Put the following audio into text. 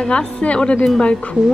Terrasse oder den Balkon.